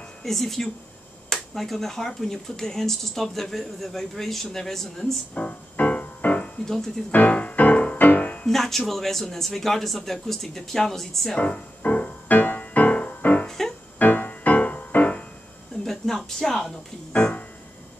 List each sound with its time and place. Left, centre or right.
0.2 s speech: centre
5.3 s music: left
8.5 s speech: centre
11.3 s music: left
12.3 s music: left
13.5 s music: centre
13.9 s music: left
15.8 s a sound: centre
16.3 s speech: centre
17.1 s keyboard: left